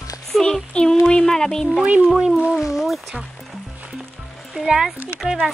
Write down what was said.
Sí, y muy mala pinta. Muy, muy, muy, mucha. Plástico y basura.